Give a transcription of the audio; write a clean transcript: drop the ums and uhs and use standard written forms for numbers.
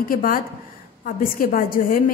के बाद अब इसके बाद जो है मैं।